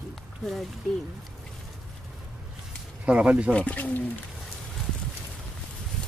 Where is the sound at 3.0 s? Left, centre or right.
Right.